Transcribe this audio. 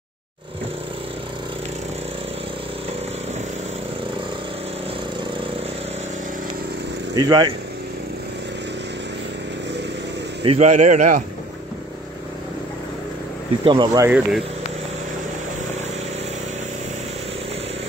He's right. He's right there now. He's coming up right here, dude.